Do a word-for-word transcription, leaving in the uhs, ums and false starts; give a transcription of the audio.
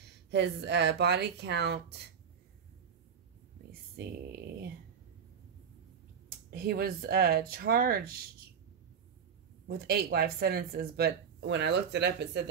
His uh, body count, let me see. He was uh, charged with eight life sentences, but when I looked it up, it said